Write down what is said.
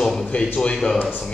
我们可以做一个什么？